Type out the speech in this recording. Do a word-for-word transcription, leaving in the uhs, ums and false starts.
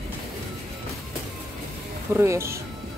Фреш.